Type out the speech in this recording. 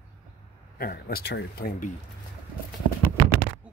All right, let's try plan B.